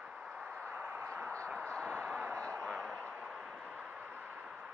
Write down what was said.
Sunset.